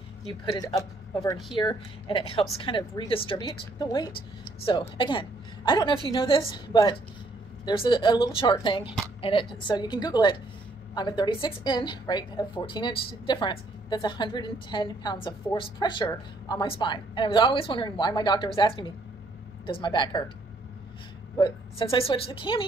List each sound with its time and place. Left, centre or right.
0.3 s a woman's voice: centre
21.4 s a woman's voice: left